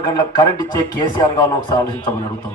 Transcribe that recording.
గంటల కరెంట్ ఇచ్చే కేసీఆర్ కావాలో ఒకసారి ఆలోచించమని అడుగుతాం.